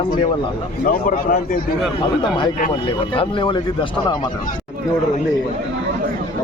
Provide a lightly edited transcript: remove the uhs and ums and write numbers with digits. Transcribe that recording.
ನನ್ನ ಲೆವೆಲ್ ಅಲ್ಲ. ನವೆಂಬರ್ ಕ್ರಾಂತಿ. ಅದು ನಮ್ಮ high command level. ನನ್ನ ಲೆವೆಲ್ ಇದ್ದಿದ್ದು ಅಷ್ಟೇ ನಾ ಮಾತಾಡ್ತೀನಿ. 17ರಲ್ಲಿ.